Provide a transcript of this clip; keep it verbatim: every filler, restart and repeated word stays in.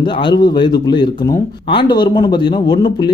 அறுபது வயதுக்குள்ளே இருக்கணும். ஆண்டு வருமானம் பார்த்தீங்கன்னா ஒன்று புள்ளி.